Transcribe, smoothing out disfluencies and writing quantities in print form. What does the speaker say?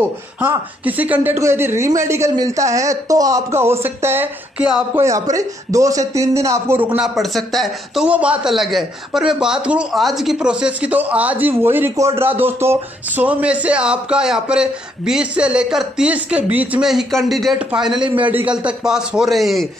हाँ, किसी कैंडिडेट को यदि रीमेडिकल मिलता है तो आपका हो सकता है कि आपको यहाँ पर 2 से 3 दिन आपको रुकना पड़ सकता है, तो वो बात अलग है। पर मैं बात करूँ आज की प्रोसेस की, तो आज ही वही रिकॉर्ड रहा दोस्तों। 100 में से आपका यहाँ पर 20 से लेकर 30 के बीच में ही candidate finally medical तक पास हो रहे हैं।